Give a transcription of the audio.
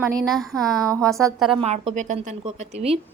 ಮನಿನ ಹೊಸ ಥರ ಮಾಡ್ಕೋಬೇಕಂತ ಅನ್ಕೋಕತ್ತೀವಿ.